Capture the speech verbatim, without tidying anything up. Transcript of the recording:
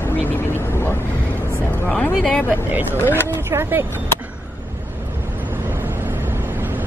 Really, really cool. So we're on our way there, but there's a little bit of traffic.